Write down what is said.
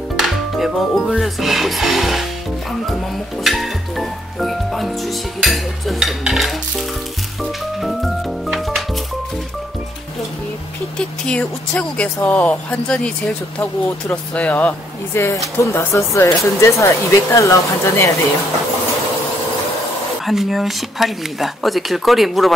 매번 오믈렛을 먹고 있습니다. 빵 그만 먹고 싶어도 여기 빵이 주식이라서 어쩔 수 없네요. 여기 PTT 우체국에서 환전이 제일 좋다고 들었어요. 이제 돈 다 썼어요. 전재산 200달러 환전해야 돼요. 환율 18입니다. 어제 길거리에 물어봤.